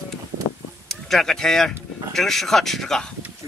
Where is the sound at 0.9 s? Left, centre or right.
Centre.